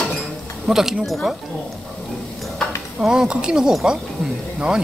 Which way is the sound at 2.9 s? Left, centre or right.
Centre.